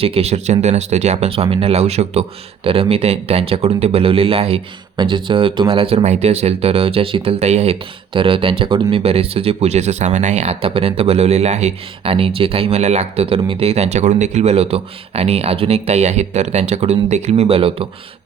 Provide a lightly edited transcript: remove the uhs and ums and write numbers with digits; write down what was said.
जे केशरचंदन असतं, जे आपण स्वामींना लावू शकतो, तर मी त्यांच्याकडून ते बोलवलेलं आहे. म्हणजेच तुम्हाला जर माहिती असेल तर ज्या शीतलताई आहेत, तर त्यांच्याकडून मी बरेचसं जे पूजेचं सामान आहे आतापर्यंत बोलवलेलं आहे आणि जे काही मला लागतं तर मी ते त्यांच्याकडून देखील बोलवतो. आणि अजून एक ताई आहेत, तर त्यांच्याकडून देखील मी बोलवतो.